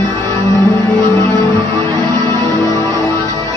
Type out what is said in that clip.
(no speech)